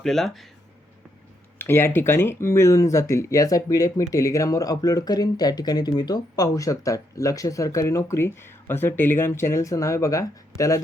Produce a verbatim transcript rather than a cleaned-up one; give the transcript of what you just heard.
आपल्याला या ठिकाणी मिळून जातील. याचा P D F मी टेलिग्रामवर अपलोड करीन, त्या ठिकाणी तुम्ही तो पाहू शकता. लक्ष सरकारी नोकरी असं टेलिग्राम चॅनलचं नाव आहे बघा, त्याला.